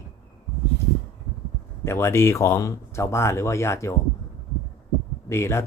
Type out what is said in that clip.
แต่ว่าดีของชาวบ้านหรือว่าญาติโยม ดีแล้ว